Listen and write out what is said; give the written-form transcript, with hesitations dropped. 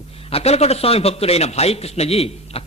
అక్కలకోట స్వామి భక్తుడైన భాయి కృష్ణజీ.